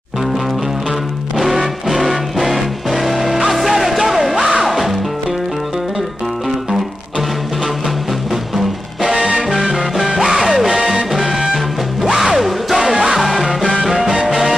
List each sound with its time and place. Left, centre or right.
1.4 s music: centre
9.1 s music: centre
9.9 s music: centre